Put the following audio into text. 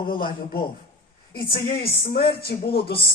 Вела любов. І цієї смерті було достатньо.